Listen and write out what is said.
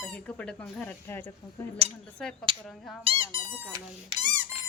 हे कपडे पण घरात ठेवायच्यात, पण पहिलं म्हणलं स्वयंपाक करून घ्या, मुलांना भुका लागल्या.